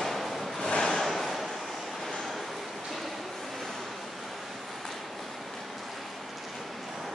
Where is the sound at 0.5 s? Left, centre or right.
Left.